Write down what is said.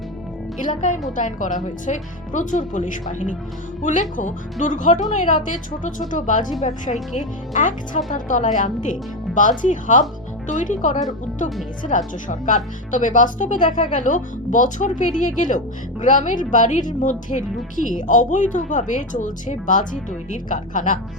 এলাকায় মোতায়েন করা হয়েছে প্রচুর পুলিশ বাহিনী। উল্লেখ্য, দুর্ঘটনা এড়াতে ছোট ছোট বাজি ব্যবসায়ীকে এক ছাতার তলায় আনতে বাজি হাব তৈরি করার উদ্যোগ নিয়েছে রাজ্য সরকার। তবে বাস্তবে দেখা গেল, বছর পেরিয়ে গেলেও গ্রামের বাড়ির মধ্যে লুকিয়ে অবৈধভাবে চলছে বাজি তৈরির কারখানা।